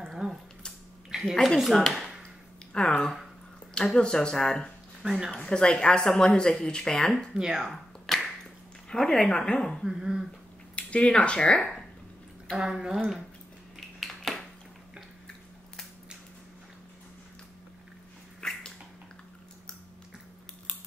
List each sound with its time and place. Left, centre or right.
0.2 s a sound: centre
1.1 s a sound: centre
1.8 s speech: centre
5.0 s speech: centre
5.3 s speech: centre
7.3 s speech: centre
7.7 s clapping: centre
8.9 s speech: centre
9.8 s speech: centre
10.8 s speech: left
12.5 s speech: centre
13.7 s cutlery: centre
18.4 s dog: centre